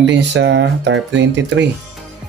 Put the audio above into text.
Din sa TARP 23.